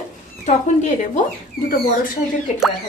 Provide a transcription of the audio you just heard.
তখন দিয়ে দেবো দুটো বড় সাইজের কেটে রাখা।